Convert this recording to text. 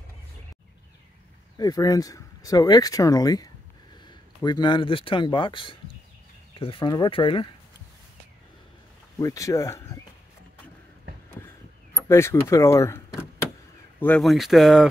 Hey friends, so externally we've mounted this tongue box to the front of our trailer, which basically we put all our leveling stuff.